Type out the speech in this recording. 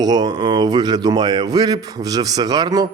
Вигляду має виріб, вже все гарно.